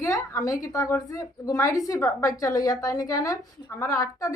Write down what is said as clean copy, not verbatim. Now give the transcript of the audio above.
আমি কিতা করছি, ঘুমাই দিছি বাচ্চা লইয়া। তাই কেন আমার আখতা।